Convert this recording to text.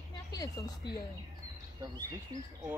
Mehr viel zum Spielen. Das ist richtig.